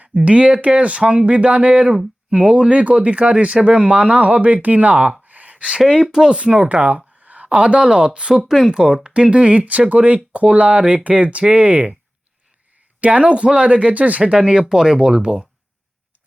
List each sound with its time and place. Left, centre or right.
0.0 s speech: right
5.2 s a sound: right
5.9 s speech: centre
6.4 s speech: right
7.8 s speech: centre
8.4 s speech: centre
8.7 s speech: right
13.0 s speech: right